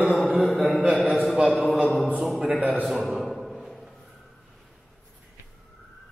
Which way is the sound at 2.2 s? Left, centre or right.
Centre.